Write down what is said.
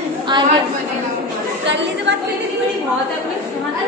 कर ली तो बात कर ली, बहुत है अपनी।